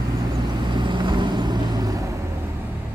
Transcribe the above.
(no speech)